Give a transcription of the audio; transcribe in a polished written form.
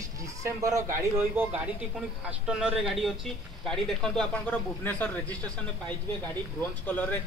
December ଗାଡ଼ି ରହିବ। ଗାଡ଼ିଟି ପୁଣି ଫାଷ୍ଟ ଓନରରେ ଗାଡ଼ି ଅଛି। ଗାଡ଼ି ଦେଖନ୍ତୁ, ଆପଣଙ୍କର ଭୁବନେଶ୍ୱର ରେଜିଷ୍ଟ୍ରେସନରେ ପାଇଯିବେ। ଗାଡ଼ି ବ୍ରୋଞ୍ଜ କଲରରେ।